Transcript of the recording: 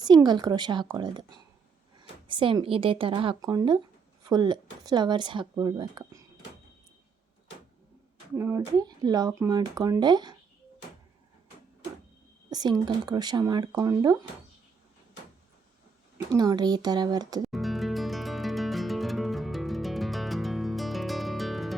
Single crochet ಹಾಕ್ಕೊಳ್ಳೋದು. Same ಇದೇ ಥರ ಹಾಕ್ಕೊಂಡು ಫುಲ್ ಫ್ಲವರ್ಸ್ ಹಾಕ್ಬಿಡ್ಬೇಕು. ನೋಡಿರಿ, ಲಾಕ್ ಮಾಡಿಕೊಂಡೆ ಸಿಂಗಲ್ ಕ್ರೋಶ ಮಾಡಿಕೊಂಡು ನೋಡಿರಿ, ಈ ಥರ ಬರ್ತದೆ.